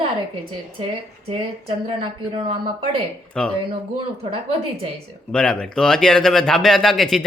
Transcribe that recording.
વધારે કે છે જે ચંદ્રના કિરણો આમાં પડે તો એનો ગુણ થોડાક વધી જાય છે. બરાબર. તો અત્યારે તમે ધાબે હતા કે સીધા?